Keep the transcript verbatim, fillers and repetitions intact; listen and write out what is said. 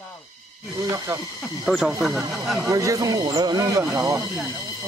都瞧都瞧。我也是我了，弄乱瞧啊。